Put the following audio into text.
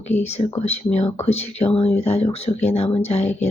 있을 것이며 그 지경은 유다 족속의 남은 자에게로.